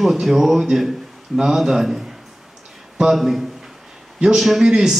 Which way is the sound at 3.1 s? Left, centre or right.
Centre.